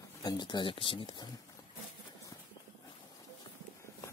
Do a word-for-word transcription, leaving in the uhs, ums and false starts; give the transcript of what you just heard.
Lanjut aja ke sini teman.